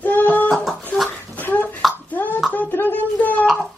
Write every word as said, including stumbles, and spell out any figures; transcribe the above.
자, 자, 자, 자, 자, 들어간다.